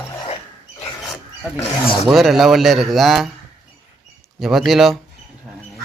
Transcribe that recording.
வேறு லெவலில் இருக்குதா? இங்கே பார்த்தீங்களோ?